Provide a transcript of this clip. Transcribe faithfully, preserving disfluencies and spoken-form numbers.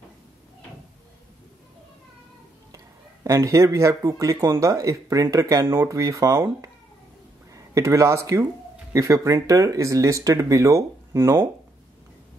And here we have to click on the if printer cannot be found. It will ask you if your printer is listed below, no.